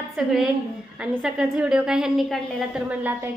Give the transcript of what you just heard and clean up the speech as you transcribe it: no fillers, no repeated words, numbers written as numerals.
सगळे. आणि सकाळचा व्हिडिओ काय ह्यांनी काढलेला, तर म्हणलं आता.